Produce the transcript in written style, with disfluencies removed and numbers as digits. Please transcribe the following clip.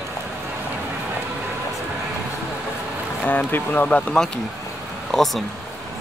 And people know about the monkey. Awesome.